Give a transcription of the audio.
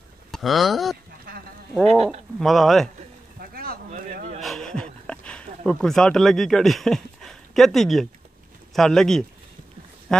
ہاں؟ او مزہ آئے۔ اوکوں سٹ لڳی کھڑی۔ کیتی ڳئی؟ سٹ لڳی ہے؟